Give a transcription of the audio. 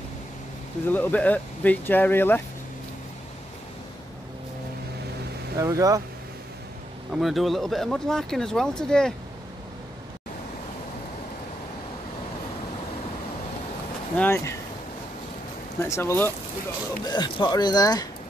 There's a little bit of beach area left. There we go. I'm going to do a little bit of mudlarking as well today. Right, let's have a look. We've got a little bit of pottery there.